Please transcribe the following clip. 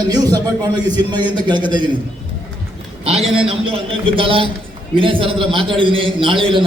ನೀವು ಸಪೋರ್ಟ್ ಮಾಡಬೇಕು ಈ ಸಿನಿಮಾಗೆ ಅಂತ ಕೇಳ್ಕೊತಾ ಇದ್ದೀನಿ. ಹಾಗೇನೆ ನಮ್ಮದು 11 ಕಾಲ ವಿನಯ್ ಸರ್ ಹತ್ರ ಮಾತಾಡಿದ್ದೀನಿ. ನಾಳೆ ಇಲ್ಲ.